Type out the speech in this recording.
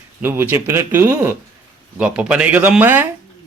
నువ్వు చెప్పినట్టు గొప్ప పనే కదమ్మా.